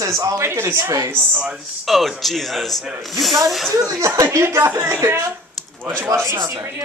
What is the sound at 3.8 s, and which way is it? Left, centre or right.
Speech, right.